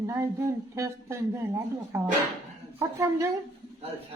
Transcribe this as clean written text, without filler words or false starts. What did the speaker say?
નાઈ ધોઈને ફ્રેશ થઈને જાય લાડવા ખાવા. કથામાં જવું.